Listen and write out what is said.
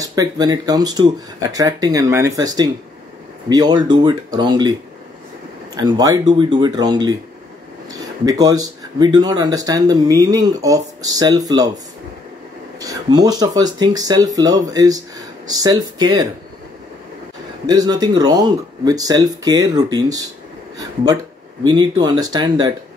Aspect when it comes to attracting and manifesting, we all do it wrongly. And why do we do it wrongly? Because we do not understand the meaning of self-love. Most of us think self-love is self-care. There is nothing wrong with self-care routines, but we need to understand that